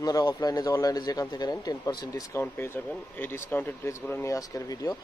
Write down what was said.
আপনারা অফলাইনে যে অনলাইনে যেখান থেকে নেন 10% ডিসকাউন্ট পেয়ে যাবেন। এই ডিসকাউন্টেড ড্রেসগুলো নিয়ে আজকের ভিডিও।